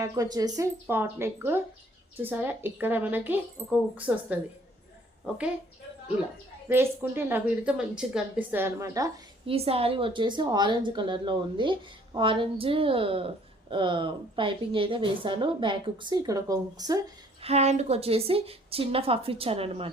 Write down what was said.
Back వచ్చేసి pot neck చూసారా, ఇక్కడ మనకి ఒక హుక్స్ వస్తుంది. ఓకే, ఇలా వేసుకుంటే ఇలా వీడితో మంచిగా కనిపిస్తుంది అనమాట. ఈ శారీ వచ్చేసి ఆరెంజ్ కలర్లో ఉంది. ఆరెంజ్ పైపింగ్ అయితే వేసాను. బ్యాక్ హుక్స్, ఇక్కడ ఒక హుక్స్. హ్యాండ్కి వచ్చేసి చిన్న పఫ్ ఇచ్చాను అనమాట.